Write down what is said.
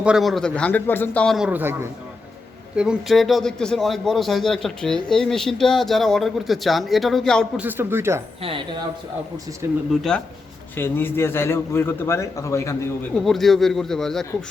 কপারের মোটর থাকবে, 100% তামার মোটর থাকবে। এবং ট্রেটাও দেখতেছেন অনেক বড় সাইজের একটা ট্রে। এই মেশিনটা যারা অর্ডার করতে চান, এটারও কি আউটপুট সিস্টেম দুইটা? হ্যাঁ, এটার আউটপুট সিস্টেম দুইটা। সে নিচ দিয়ে চাইলেও বের করতে পারে অথবা এখান থেকেও বের করতে উপর দিয়েও বের করতে পারে। যা খুব।